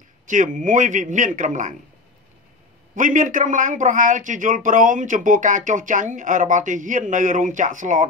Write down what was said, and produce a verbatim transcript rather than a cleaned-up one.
ជាមួយវិមានក្រំឡាំង។ វិមានក្រំឡាំងប្រហែលជាយល់ព្រមចំពោះការចុះចាញ់របស់ទាហាននៅរោងចក្រស្ល។